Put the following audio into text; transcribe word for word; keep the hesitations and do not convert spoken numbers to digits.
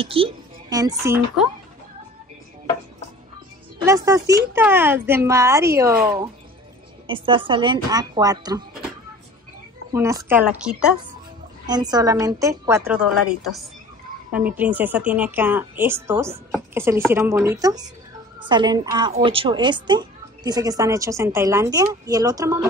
Mickey en cinco. Las tacitas de Mario. Estas salen a cuatro. Unas calaquitas en solamente cuatro dolaritos. Mi princesa tiene acá estos que se le hicieron bonitos. Salen a ocho este. Dice que están hechos en Tailandia. Y el otro, mamá.